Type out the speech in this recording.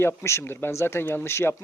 Yapmışımdır. Ben zaten yanlışı yapmışım.